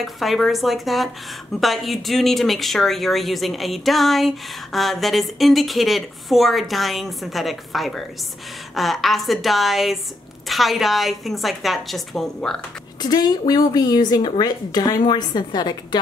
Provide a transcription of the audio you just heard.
Fibers like that, but you do need to make sure you're using a dye that is indicated for dyeing synthetic fibers. Acid dyes, tie-dye, things like that just won't work. Today we will be using Rit DyeMore Synthetic